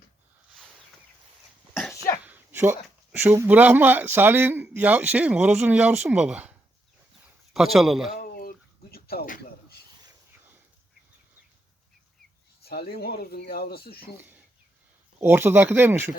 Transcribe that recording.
Şu Brahma Salih'in ya, şey mi, horozun yavrusu mu baba? Paçalı olan. Ya o küçük tavuklarmış. Salim horozun yavrusu şu. Ortadaki değil mi şu?